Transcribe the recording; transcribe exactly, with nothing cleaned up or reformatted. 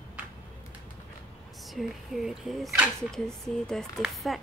So here it is. As you can see, there's defect.